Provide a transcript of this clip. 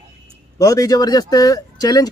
बहुत ही जबरदस्त चैलेंज।